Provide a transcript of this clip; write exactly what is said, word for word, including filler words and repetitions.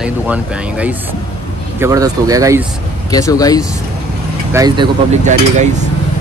नई दुकान पे आए गाइस, ज़बरदस्त हो गया गाइस। कैसे हो गाइस? गाइस देखो पब्लिक जा रही है गाइस।